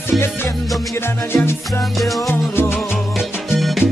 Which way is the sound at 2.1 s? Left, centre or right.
Left.